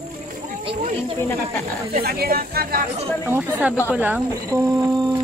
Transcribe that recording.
Yung pinakataas. Ang masasabi ko lang, kung